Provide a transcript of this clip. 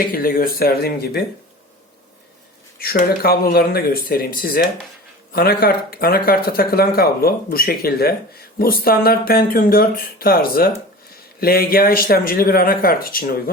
Şekilde gösterdiğim gibi. Şöyle kablolarını da göstereyim size. Anakarta takılan kablo bu şekilde. Bu standart Pentium 4 tarzı LGA işlemcili bir anakart için uygun.